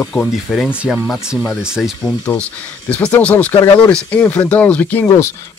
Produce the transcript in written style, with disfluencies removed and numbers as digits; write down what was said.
Con diferencia máxima de 6 puntos. Después tenemos a los Cargadores enfrentando a los Vikingos.